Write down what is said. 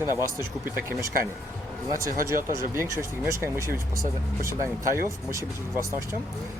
Na własność kupić takie mieszkanie. To znaczy chodzi o to, że większość tych mieszkań musi być w posiadaniu Tajów, musi być ich własnością.